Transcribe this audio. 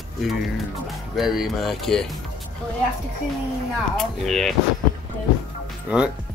Ooh, very murky. But we have to clean now. Yeah. Right.